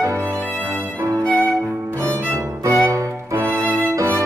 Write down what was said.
(no speech)